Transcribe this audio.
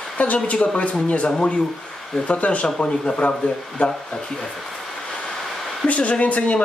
Tak, żeby Ci go powiedzmy nie zamulił, to ten szamponik naprawdę da taki efekt. Myślę, że więcej nie ma.